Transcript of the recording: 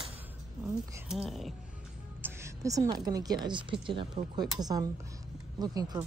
Okay. This I'm not going to get. I just picked it up real quick because I'm looking for